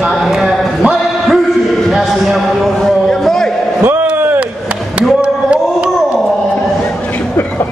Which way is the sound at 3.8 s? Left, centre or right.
Right.